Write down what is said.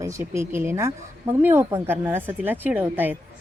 पैसे पे केले ना, मग मी ओपन करणार, असं तिला चिडवतायत.